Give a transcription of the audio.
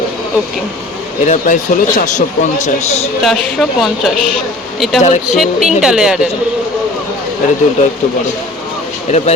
ওকে। এটার প্রাইস হলো 450। 450। এটা হচ্ছে তিনটা লেয়ারের। এটা দুলটা একটু বড়। এটা প্রাইস।